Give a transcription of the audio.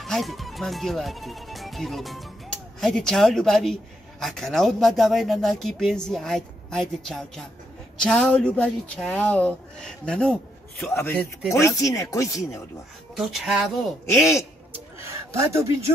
Ajde, mangela tu, ti romni. Ajde, čao, ljubavi. Akana odma dava e nana ki penzija. Ajde, ajde, čao, čao. Čao, ljubavi, čao. Nano. So, abe, koj sine, koj sine odova? To čhavo. E? Pa dobinđum.